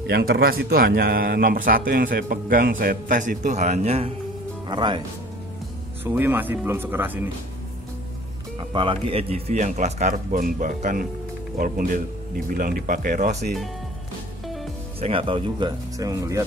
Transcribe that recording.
Yang keras itu hanya nomor satu yang saya pegang, saya tes itu hanya Arai. Sui masih belum sekeras ini. Apalagi AGV yang kelas karbon, bahkan walaupun dia dibilang dipakai Rossi, saya nggak tahu juga. Saya mau melihat.